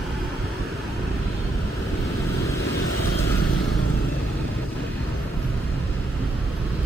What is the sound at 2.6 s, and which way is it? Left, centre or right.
Vehicle, left.